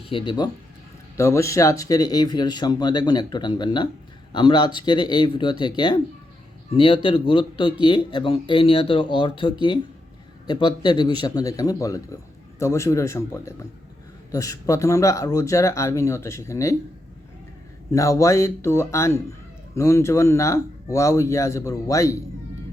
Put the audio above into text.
শিখিয়ে দেব। তো অবশ্যই আজকের এই ভিডিওটি সম্পূর্ণ দেখবেন, একটু টানবেন না। আমরা আজকের এই ভিডিও থেকে নিয়তের গুরুত্ব কী এবং এই নিয়তের অর্থ কী, এই প্রত্যেকটি বিষয় আপনাদেরকে আমি বলে দেব। তো অবশ্যই ভিডিওটি সম্পূর্ণ দেখবেন। তো প্রথমে আমরা রোজার আরবি নিয়তটা শিখে নেই। নাওয়াই তু আন, নুন জবর না, ওয়াও ইয়া জবর ওয়াই।